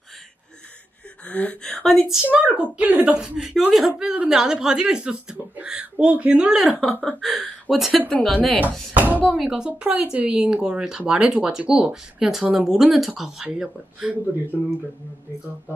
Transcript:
아니 치마를 걷길래 나 여기 앞에서 근데 안에 바지가 있었어. 와, 개놀래라. 어쨌든 간에 성범이가 서프라이즈인 거를 다 말해줘가지고 그냥 저는 모르는 척하고 가려고요. 친구들이 해주는 게 아니야. 내가.